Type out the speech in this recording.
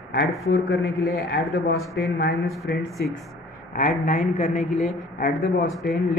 Add 4 करने के लिए at the box 10 minus friend 6। Add 9 करने के लिए at the box 10।